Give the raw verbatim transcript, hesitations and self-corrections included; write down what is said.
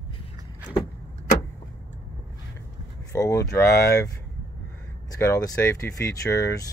Four-wheel drive. It's got all the safety features.